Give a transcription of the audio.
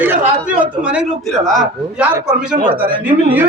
ಈಗ ರಾತ್ರಿ ಹೊತ್ತು ಮನೆಗೆ ಹೋಗ್ತೀರಲ್ಲ, ಯಾರು ಪರ್ಮಿಷನ್ ಕೊಡ್ತಾರೆ? ನೀವು.